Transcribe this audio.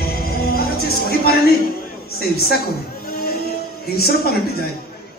ଯେ ସହିପାରେନି, ସେ ଈର୍ଷା କରେ, ହିଂସ୍ର ପାଲଟି ଯାଏ।